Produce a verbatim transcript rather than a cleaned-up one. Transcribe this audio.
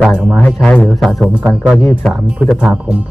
จ่ายออกมาให้ใช้หรือสะสมกันก็ ยี่สิบสาม พฤษภาคม